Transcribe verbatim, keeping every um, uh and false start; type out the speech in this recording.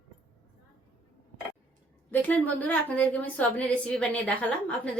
দেখলেন বন্ধুরা, আপনাদেরকে আমি সয়াবিনের রেসিপি বানিয়ে দেখালাম। আপনাদের।